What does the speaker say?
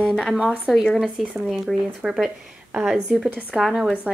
And I'm also, you're going to see some of the ingredients for it, but Zuppa Toscana was